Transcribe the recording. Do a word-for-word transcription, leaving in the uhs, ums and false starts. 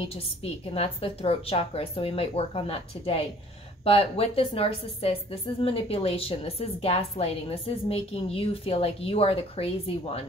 To speak, and that's the throat chakra. So we might work on that today. But with this narcissist, this is manipulation. This is gaslighting. This is making you feel like you are the crazy one.